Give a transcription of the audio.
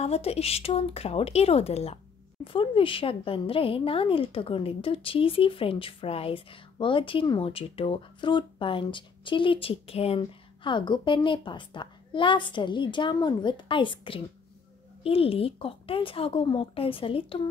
ಅವತ್ತು ಇಷ್ಟೊಂದು ಕ್ರೌಡ್ ಇರೋದಿಲ್ಲ. ಫುಡ್ ವಿಷಯಕ್ಕೆ ಬಂದರೆ ನಾನಿಲ್ಲಿ ತಗೊಂಡಿದ್ದು cheesy French fries, virgin mojito, fruit punch, chilli chicken ಹಾಗೂ ಪೆನ್ನೆ ಪಾಸ್ತಾ, ಲಾಸ್ಟಲ್ಲಿ ಜಾಮೂನ್ with ice cream. ಇಲ್ಲಿ ಕಾಕ್ಟೈಲ್ಸ್ ಹಾಗೂ ಮಾಕ್ಟೈಲ್ಸಲ್ಲಿ ತುಂಬ.